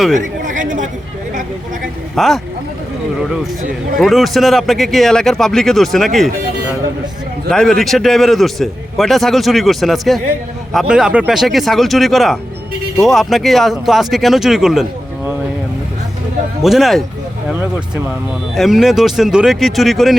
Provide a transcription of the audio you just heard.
হবে? হ্যাঁ, রোডে উঠছি। রোডে উঠছেন আর আপনাকে কি এলাকার পাবলিকে ধরছে নাকি ড্রাইভার, রিক্সার ড্রাইভারে ধরছে? কয়টা ছাগল চুরি করছেন আজকে? আপনার পেশা কি ছাগল চুরি করা? তো আপনাকে তো আজকে কেন চুরি করলেন? বুঝে নাই? এমনি করছি, এমনি ধরছেন, ধরে কি চুরি করে?